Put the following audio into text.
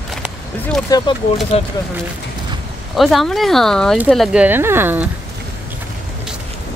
جی، اوتھے آپاں گولڈ سرچ کر سکدے ہاں۔ اوہ سامنے، ہاں، جتھے لگے ہوئے نیں نا۔